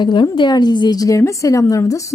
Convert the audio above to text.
Saygılarımı, değerli izleyicilerime selamlarımı da.